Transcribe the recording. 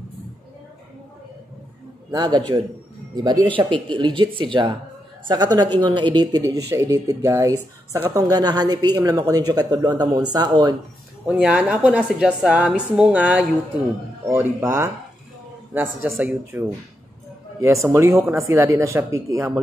Naga jud. Di ba? Di na siya piki, legit si Ja. Sa katong nag-ingon nga edited, di jud siya edited, guys. Sa katong ganahan, i-PM lang ako ninyo kay tudloan ta mo unsaon. Unya, naa po na si Ja sa mismo nga YouTube. O, di ba? Nasa siya sa YouTube. Yes, so mulihok na sila, di na siya piki ha.